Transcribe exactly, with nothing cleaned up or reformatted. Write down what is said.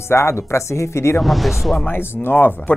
Usado para se referir a uma pessoa mais nova. Por